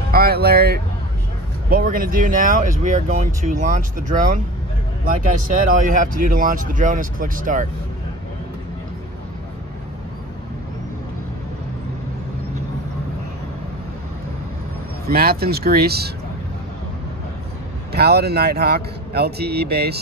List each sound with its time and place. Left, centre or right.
0.1 s speech: right
5.8 s speech: right
15.0 s speech: right
17.9 s speech: right